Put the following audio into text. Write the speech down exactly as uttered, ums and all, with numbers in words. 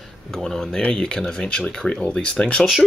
going on there. You can eventually create all these things. So I'll show